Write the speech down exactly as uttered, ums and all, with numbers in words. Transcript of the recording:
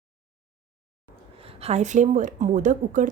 हाय फ्लेमवर मोदक उकड.